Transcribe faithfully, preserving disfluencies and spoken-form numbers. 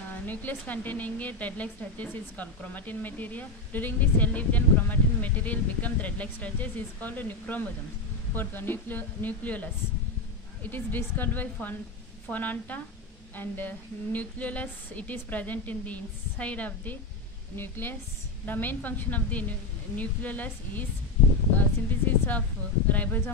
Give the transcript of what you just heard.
Uh, nucleus containing a thread-like structures is called chromatin material. During the cell division, chromatin material become thread-like structures is called chromosomes. Fourth one, nucleo- nucleolus. It is discovered by Fon- Fontana, and uh, nucleolus, it is present in the inside of the nucleus. The main function of the nu- nucleolus is uh, synthesis of uh, ribosome.